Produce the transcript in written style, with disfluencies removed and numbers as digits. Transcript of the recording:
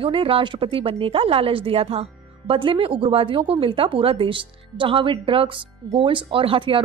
ने राष्ट्रपति बनने का लालच दिया था। बदले में उग्रवादियों को मिलता पूरा देश, जहां वे ड्रग्स, गोल्ड्स और हथियारों।